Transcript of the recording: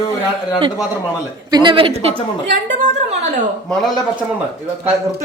രണ്ട് പാത്രം മണല്. പിന്നെ പച്ചമണ്ണ്. രണ്ട് പാത്രം മണലോ? മണലല്ല, പച്ചമണ്ണ്. കൃത്യം.